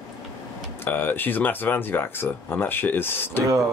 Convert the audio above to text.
She's a massive anti-vaxxer, and that shit is stupid.